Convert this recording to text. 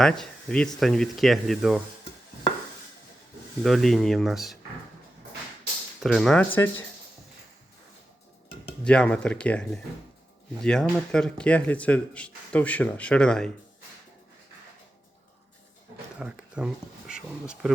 Відстань від кеглі до лінії у нас 13. Діаметр кеглі. Діаметр кеглі — це товщина, ширина її. Так, там що у нас?